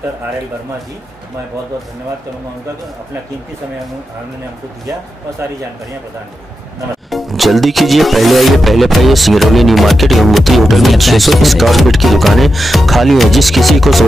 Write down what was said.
RL Verma जी, मैं बहुत बहुत धन्यवाद करूंगा उनका कि अपना कीमती समय उन्होंने हमको दिया और सारी जानकारियाँ प्रदान की। नमस्कार। जल्दी कीजिए, पहले आइए पहले पाइए। Singrauli new market Gangotri hotel में 600 स्क्वायर फीट की दुकानें खाली हैं। जिस किसी को।